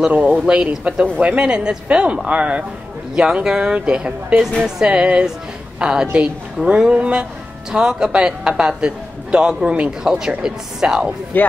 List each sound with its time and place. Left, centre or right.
0.1 s a woman's voice: right
11.3 s a man's voice: left